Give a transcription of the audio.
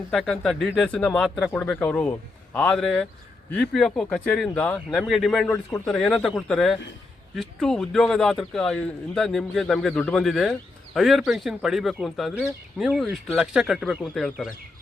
ಅಂತಕ್ಕಂಥ ಡೀಟೇಲ್ಸನ್ನು ಮಾತ್ರ ಕೊಡಬೇಕು ಅವರು. ಆದರೆ EPFO ಕಚೇರಿಯಿಂದ ನಮಗೆ ಡಿಮ್ಯಾಂಡ್ ನೋಟಿಸ್ ಕೊಡ್ತಾರೆ. ಏನಂತ ಕೊಡ್ತಾರೆ? ಇಷ್ಟು ಉದ್ಯೋಗದಾತರ ಇಂದ ನಮಗೆ ದುಡ್ಡು ಬಂದಿದೆ, ಹೈಯರ್ ಪೆನ್ಷನ್ ಪಡಿಬೇಕು ಅಂತಂದರೆ ನೀವು ಇಷ್ಟು ಲಕ್ಷ ಕಟ್ಟಬೇಕು ಅಂತ ಹೇಳ್ತಾರೆ.